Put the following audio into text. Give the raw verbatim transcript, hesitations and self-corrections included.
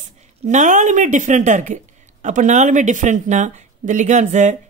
நாலுமே டிஃப்ரெண்ட்டாக இருக்குது. அப்போ நாலுமே டிஃப்ரெண்ட்னா இந்த லிகான்ஸை.